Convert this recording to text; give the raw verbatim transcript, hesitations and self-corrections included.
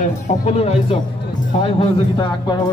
সকলো ৰাইজক সহায় সহযোগিতা আগবঢ়াব।